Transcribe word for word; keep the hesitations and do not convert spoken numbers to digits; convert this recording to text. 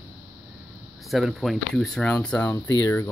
seven point two surround sound theater.